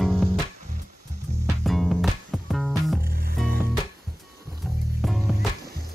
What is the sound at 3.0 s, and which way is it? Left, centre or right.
Music, right.